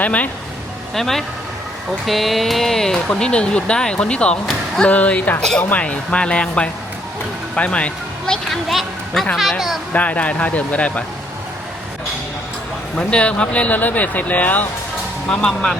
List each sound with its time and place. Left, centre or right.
0.0 s speech: left
0.9 s speech: centre; by 5.4 s left
5.4 s speech: centre
5.6 s speech: centre
7.5 s speech: centre
9.3 s speech: centre
9.9 s speech: left
13.0 s speech: centre
15.3 s speech: centre